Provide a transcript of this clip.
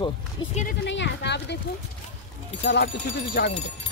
इसके लिए तो नहीं आया था, आप देखो। इस साल आपके छोटे छोटे।